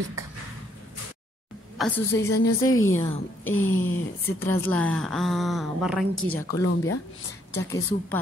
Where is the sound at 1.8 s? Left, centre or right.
Centre.